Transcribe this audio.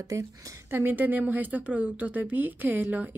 También tenemos estos productos de Bic, que es los